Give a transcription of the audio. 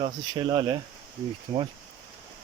Aşağısı şelale büyük ihtimal.